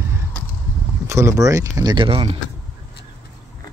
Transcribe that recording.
You pull a brake and you get on.